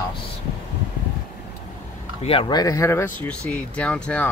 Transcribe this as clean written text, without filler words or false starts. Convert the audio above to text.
But yeah, right ahead of us, you see downtown.